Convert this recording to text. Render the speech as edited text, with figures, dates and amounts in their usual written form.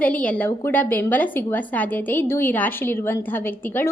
ಎಲ್ಲವೂ ಕೂಡ ಬೆಂಬಲ ಸಿಗುವ ಸಾಧ್ಯತೆ ಇದ್ದು, ಈ ರಾಶಿಯಲ್ಲಿರುವಂತಹ ವ್ಯಕ್ತಿಗಳು.